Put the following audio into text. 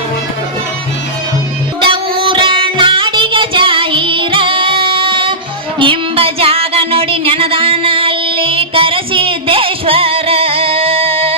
ಊರ ನಾಡಿಗೆ ಜಾಹೀರ ಎಂಬ ಜಾಗ ನೋಡಿ ನೆನದಾನ ಅಲ್ಲಿ ಕರಸಿದ್ದೇಶ್ವರ.